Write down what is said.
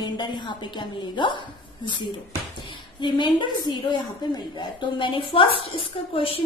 Reminder यहाँ पे क्या मिलेगा, 0। रिमाइंडर 0 यहाँ पे मिल रहा है। तो मैंने फर्स्ट इसका क्वेश्चन।